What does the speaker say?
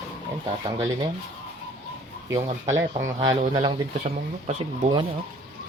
Ayan, tatanggalin na yan. Yung ampalaya, panghalo na lang din to sa munggo kasi bunga niya, oh.